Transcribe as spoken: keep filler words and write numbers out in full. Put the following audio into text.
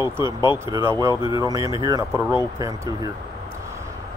Through it and bolted it. I welded it on the end of here and I put a roll pin through here.